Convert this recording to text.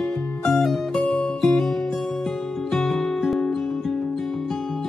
(no speech)